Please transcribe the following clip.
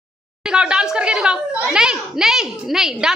दिखाओ, डांस करके दिखाओ। नहीं नहीं नहीं, डांस।